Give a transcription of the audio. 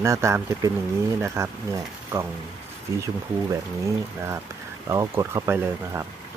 หน้าตามจะเป็นอย่างนี้นะครับ เนี่ยกล่องสีชมพูแบบนี้นะครับ เราก็กดเข้าไปเลยนะครับ